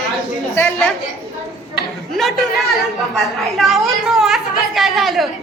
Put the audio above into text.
चाललं नटून आलं, पप्पा राहिला. ओ नो, असं कसं काय झालं?